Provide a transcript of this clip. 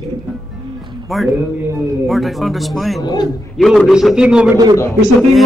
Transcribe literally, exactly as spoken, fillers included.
Mart, Hell yeah, you found Mart, I found a my spine. What? spine. Yo, there's a thing over there. What the? There's a thing.